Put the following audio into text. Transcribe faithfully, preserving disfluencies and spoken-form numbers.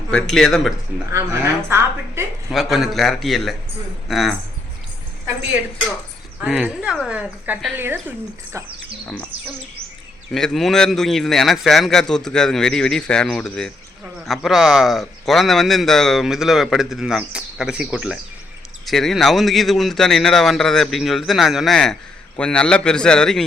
பெட்லேயே தான் படுத்துருந்தான். ஆமா, நாங்க சாப்பிட்டு வா, கொஞ்சம் கிளாரிட்டியே இல்லை. ஆ. தம்பி எடுத்தோம். அது வந்து அவன் கட்டல்லையே தான் தூங்கிட்டு இருக்கான். ஆமாம், நேற்று மூணு பேரும் தூங்கிட்டு இருந்தேன். எனக்கு ஃபேன் காற்று ஒத்துக்காதுங்க, வெடி வெடி ஃபேன் ஓடுது. அப்புறம் குழந்தை வந்து இந்த இதில் படுத்துட்டு இருந்தான் கடைசி கோட்டில். சரி, நவுந்து கீது விழுந்துட்டானே என்னடா பண்ணுறது அப்படின்னு சொல்லிட்டு நான் சொன்னேன், கொஞ்சம் நல்லா பெருசாக வரைக்கும்.